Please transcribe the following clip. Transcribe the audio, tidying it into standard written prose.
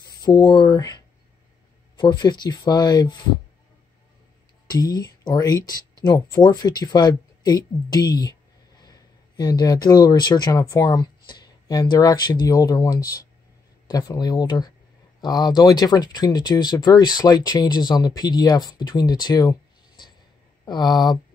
455D or 8, no, 455 8D. And did a little research on a forum, and they're actually the older ones, definitely older. The only difference between the two is a very slight changes on the PDF between the two.